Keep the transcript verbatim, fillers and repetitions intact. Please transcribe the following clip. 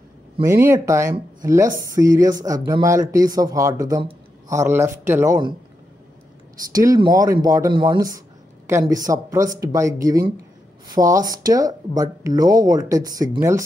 Many a time, less serious abnormalities of heart rhythm are left alone. Still more important ones can be suppressed by giving faster but low voltage signals.